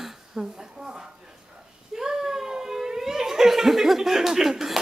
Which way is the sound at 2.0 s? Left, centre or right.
Centre.